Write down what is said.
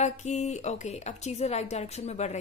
कि ओके, अब चीजें राइट डायरेक्शन में बढ़ रही।